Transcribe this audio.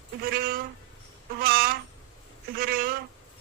Guru, Waheguru.